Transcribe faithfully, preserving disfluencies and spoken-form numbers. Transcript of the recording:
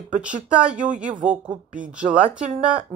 Предпочитаю его купить, желательно.